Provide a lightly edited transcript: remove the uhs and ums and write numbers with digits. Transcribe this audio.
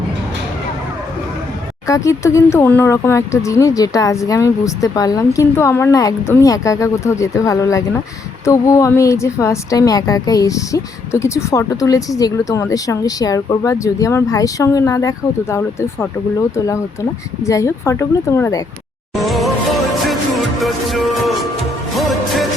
একাকিত্ব কিন্তু অন্যরকম একটা জিনিস, যেটা আজকে আমি বুঝতে পারলাম। কিন্তু আমার না একদমই একা একা কোথাও যেতে ভালো লাগে না। তবুও আমি এই যে ফার্স্ট টাইম একা একা এসেছি, তো কিছু ফটো তুলেছি যেগুলো তোমাদের সঙ্গে শেয়ার করবো। আর যদি আমার ভাইয়ের সঙ্গে না দেখা হতো তাহলে তো ওই ফটোগুলোও তোলা হতো না। যাই হোক, ফটোগুলো তোমরা দেখো। হচ্ছে দুটো চোখ হচ্ছে।